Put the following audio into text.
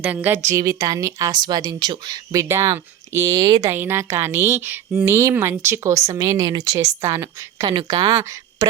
జీవితాన్ని ఆస్వాదించు బిడ్డ. ఏదైనా కానీ నీ మంచి కోసమే నేను చేస్తాను కనుక.